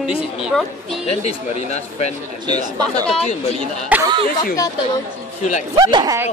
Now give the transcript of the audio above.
This is me. Roti. Then this Marina's friend. Then she like What the heck?